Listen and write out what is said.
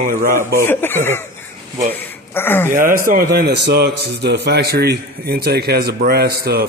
Only right bolt. But yeah, that's the only thing that sucks is the factory intake has a brass